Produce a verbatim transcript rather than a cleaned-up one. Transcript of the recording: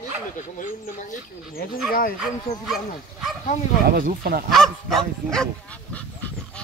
Da kommen wir hier unten eine Magnet. Ja, ist egal, ist unfair für die anderen. Komm, Aber so von der Art ist gar nicht so doof.